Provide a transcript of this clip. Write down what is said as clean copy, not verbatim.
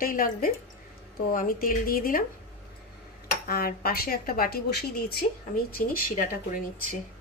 লাগবে, তো আমি তেল দিয়ে দিলাম। আর পাশে একটা বাটি বসিয়ে দিয়েছি, আমি চিনি শিরাটা করে নিচ্ছি।